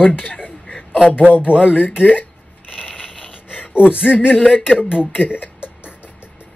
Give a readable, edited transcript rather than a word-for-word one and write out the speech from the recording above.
Ọbọbọ leke. Osinmwi lẹkẹ bukẹ.